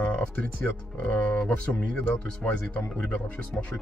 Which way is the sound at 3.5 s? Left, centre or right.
Centre.